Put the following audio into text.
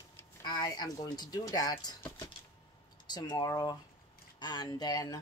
I am going to do that tomorrow, and then